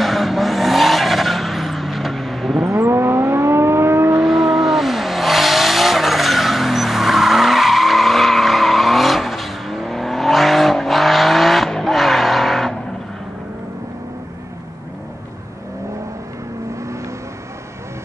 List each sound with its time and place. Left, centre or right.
0.0 s vehicle: centre
2.7 s vehicle: right
4.2 s vehicle: centre